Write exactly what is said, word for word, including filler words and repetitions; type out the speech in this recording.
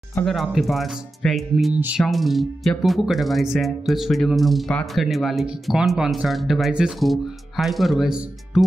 अगर आपके पास Redmi, Xiaomi या Poco का डिवाइस है तो इस वीडियो में हम लोग बात करने वाले कि कौन कौन सा डिवाइसेस को HyperOS two.